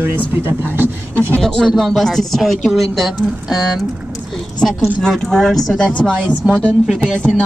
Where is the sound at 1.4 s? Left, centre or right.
Centre.